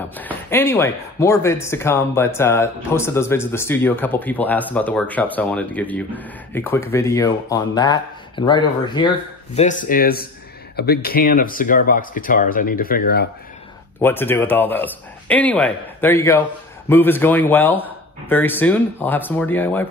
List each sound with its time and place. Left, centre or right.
0.2 s speech: centre; by 13.3 s left
14.0 s speech: centre